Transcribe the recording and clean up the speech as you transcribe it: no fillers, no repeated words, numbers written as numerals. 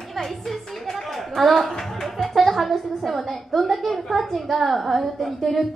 今一瞬 C テラった。ちゃんと反応してください。でもね、どんだけパーチンがああやって似てる。